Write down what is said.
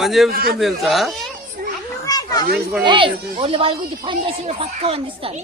పని చేయించుకుంది తెలుసా? పని చేయించుకోవడం. వాళ్ళు గురించి పని చేసి పక్క అందిస్తారు.